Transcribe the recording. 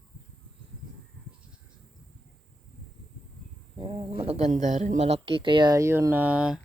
Oh, maganda rin. Malaki kaya yun na.